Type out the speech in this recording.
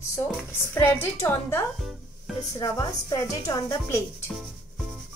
So spread it on this rava, spread it on the plate.